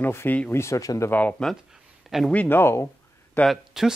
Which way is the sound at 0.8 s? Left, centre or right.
Left.